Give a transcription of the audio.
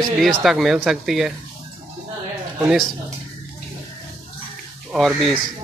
20 तक मिल सकती है, 19 और 20।